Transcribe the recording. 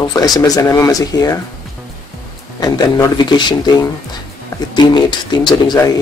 For SMS and MMS here, and then notification thing, theme settings are